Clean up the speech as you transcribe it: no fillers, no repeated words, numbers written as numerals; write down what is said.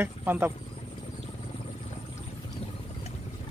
Mantap.